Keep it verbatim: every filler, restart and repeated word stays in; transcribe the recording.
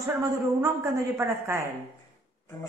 Ser maduro ou non cando lle parezca a el. Ten.